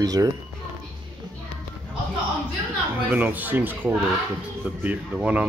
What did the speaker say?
Freezer. Even though it seems colder, the one on